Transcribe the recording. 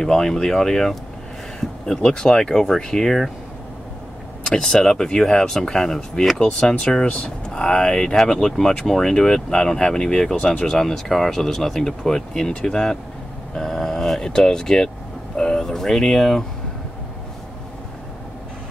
Volume of the audio. It looks like over here it's set up if you have some kind of vehicle sensors. I haven't looked much more into it. I don't have any vehicle sensors on this car, so there's nothing to put into that. It does get the radio.